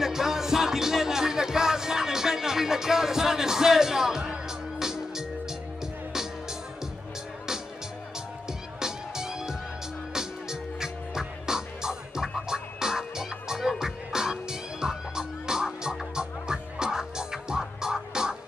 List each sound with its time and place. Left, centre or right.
0.0 s music: centre
8.7 s music: centre